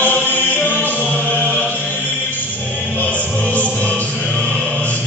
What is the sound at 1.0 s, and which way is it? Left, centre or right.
Music, left.